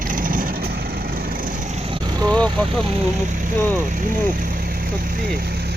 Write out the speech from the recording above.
ও কত মুক্ত বিমুখ সত্যি।